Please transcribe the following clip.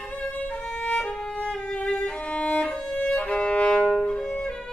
(no speech)